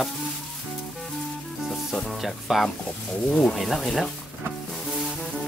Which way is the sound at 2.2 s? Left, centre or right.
Centre.